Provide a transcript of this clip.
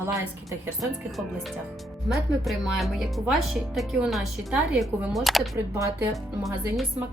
Миколаївській та Херсонських областях. Мед ми приймаємо як у вашій, так і у нашій тарі, яку ви можете придбати у магазині «Смак.